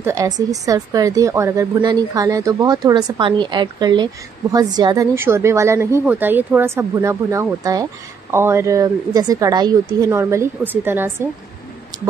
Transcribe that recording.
तो ऐसे ही सर्व कर दें, और अगर भुना नहीं खाना है तो बहुत थोड़ा सा पानी ऐड कर लें, बहुत ज़्यादा नहीं, शोरबे वाला नहीं होता ये, थोड़ा सा भुना भुना होता है और जैसे कढ़ाई होती है नॉर्मली उसी तरह से।